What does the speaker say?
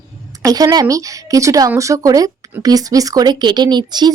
এখানে আমি কিছুটা অংশ করে পিস পিস করে কেটে নিচ্ছি।